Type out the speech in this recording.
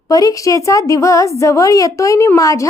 परीक्षेचा दिवस जवळ येतोय नि माझ्या.